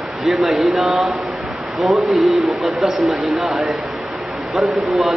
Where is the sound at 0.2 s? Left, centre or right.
Centre.